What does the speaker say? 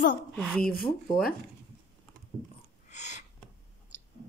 Vivo, boa.